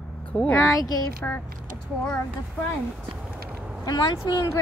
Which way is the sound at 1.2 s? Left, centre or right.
Left.